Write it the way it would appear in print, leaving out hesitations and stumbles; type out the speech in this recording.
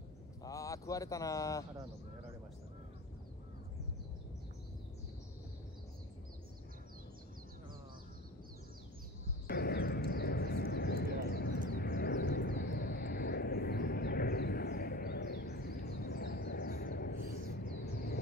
あー、食われたな。カラーの分やられましたね。